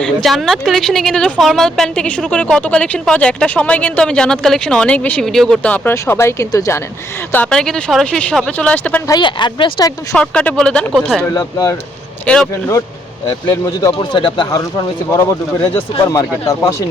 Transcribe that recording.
জান্নাত কালেকশনে কিন্তু যে ফর্মাল প্যান্ট থেকে শুরু করে কত কালেকশন পাওয়া যায়। একটা সময় কিন্তু আমি জান্নাত কালেকশন অনেক বেশি ভিডিও করতাম, আপনারা সবাই কিন্তু জানেন। তো আপনারা কিন্তু সরাসরি শপে চলে আসতে পারেন। ভাইয়া, অ্যাড্রেসটা একদম শর্টকাটে বলে দেন, কোথায়? হলো আপনার elephant road, plane মসজিদ অপর সাইড, আপনার হারুন ফার্মেসি বরাবর ঢুকবে রেজা সুপার মার্কেট, তার পাশে।